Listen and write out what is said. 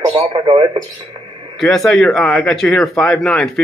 Alpha, go ahead. QSL, I got you here 59.